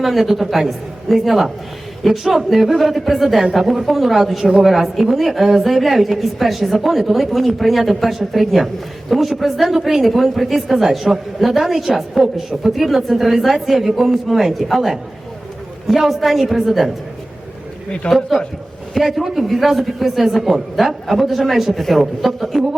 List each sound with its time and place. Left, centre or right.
0.0 s a woman's voice: centre
18.0 s a man's voice: left
18.9 s a woman's voice: centre